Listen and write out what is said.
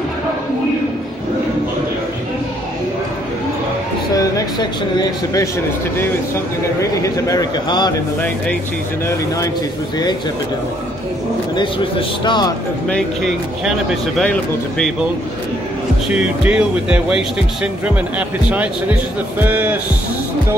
So the next section of the exhibition is to do with something that really hit America hard in the late 80s and early 90s, was the AIDS epidemic. And this was the start of making cannabis available to people to deal with their wasting syndrome and appetite. So this is the first